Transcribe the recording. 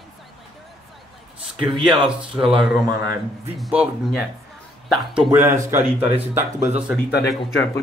Skvělá střela, Romane, výborně. Tak to bude dneska lítat, jestli tak to bude zase lítat jako včera.